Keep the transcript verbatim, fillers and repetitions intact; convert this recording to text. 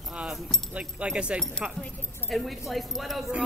Um, like, like I said, And we placed what overall?